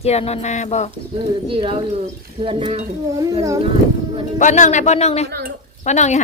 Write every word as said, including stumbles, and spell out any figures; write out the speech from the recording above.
กี้เรานอนนาบ่ เออกี้เราอยู่เพื่อนหน้าเพื่อนน้อยเพื่อน ป้อนน้องนะป้อนน้องนะ ป้อนน้องอยู่.